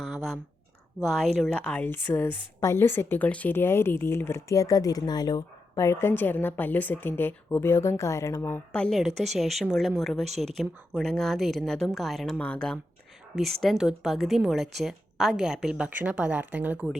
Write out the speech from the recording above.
ആവാം. വായിലുള്ള അൾസേഴ്സ്, പല്ലുസെറ്റുകൾ ശരിയായ രീതിയിൽ വൃത്തിയാക്കാതിരുന്നാലോ പഴക്കം ചേർന്ന പല്ലുസെറ്റിൻ്റെ ഉപയോഗം കാരണമോ പല്ലെടുത്ത ശേഷമുള്ള മുറിവ് ശരിക്കും ഉണങ്ങാതെ ഇരുന്നതും കാരണമാകാം. വിസ്ഡം ടൂത്ത് പകുതി മുളച്ച് ആ ഗ്യാപ്പിൽ ഭക്ഷണ പദാർത്ഥങ്ങൾ കൂടി.